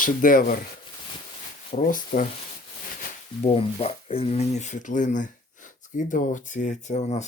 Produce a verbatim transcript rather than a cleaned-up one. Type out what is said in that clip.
Шедевр. Просто бомба. Він мені світлини скидував ці. Це у нас.